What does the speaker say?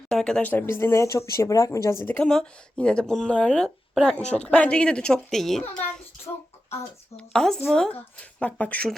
Arkadaşlar, biz Lina'ya çok bir şey bırakmayacağız dedik ama yine de bunları bırakmış olduk. Bence yine de çok değil. Ama ben çok az oldu. Az mı? Çok az. Bak bak şurada.